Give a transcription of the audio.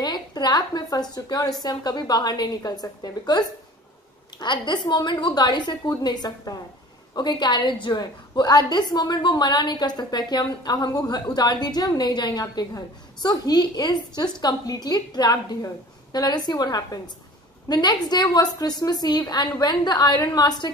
हैं, एक ट्रैप में फंस चुके हैं और इससे हम कभी बाहर नहीं निकल सकते, because at this moment वो गाड़ी से कूद नहीं सकता है। ओके, कैरेज जो है वो at this moment वो मना नहीं कर सकता है कि हम अब हमको घर उतार दीजिए, हम नहीं जाएंगे आपके घर। So he is just completely trapped here. Now let us see what happens. The next day was Christmas Eve, and when the ironmaster